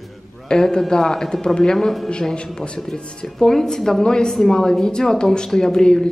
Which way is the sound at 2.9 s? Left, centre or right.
Centre.